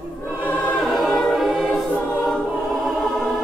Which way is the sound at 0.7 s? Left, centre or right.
Centre.